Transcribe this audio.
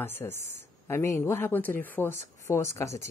Masses. I mean, what happened to the force scarcity?